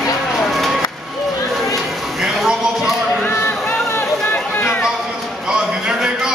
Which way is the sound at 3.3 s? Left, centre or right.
Left.